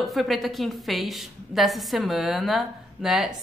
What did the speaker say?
Foi Preta Quem Fez dessa semana, né?